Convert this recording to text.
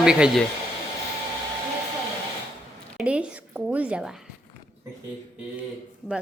બી ખાઈ જાય. સ્કૂલ જવા. બસ.